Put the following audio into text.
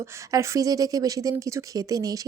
আর ফ্রিজে রেখে বেশি দিন কিছু খেতে নেই।